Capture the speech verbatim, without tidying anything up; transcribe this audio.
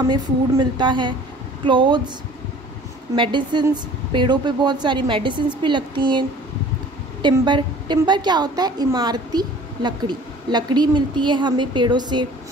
हमें फूड मिलता है। क्लोथ्स, मेडिसिन्स, पेड़ों पे बहुत सारी मेडिसिन्स भी लगती हैं। टिम्बर, टिम्बर क्या होता है? इमारती लकड़ी, लकड़ी मिलती है हमें पेड़ों से।